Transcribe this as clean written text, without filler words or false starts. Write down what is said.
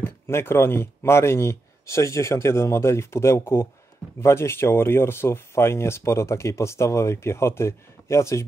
Nekroni, Maryni, 61 modeli w pudełku, 20 Warriorsów, fajnie, sporo takiej podstawowej piechoty, jacyś.